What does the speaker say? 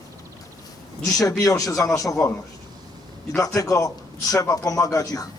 Dzisiaj biją się za naszą wolność. I dlatego trzeba pomagać ich.